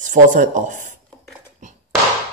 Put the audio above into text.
Faucet off.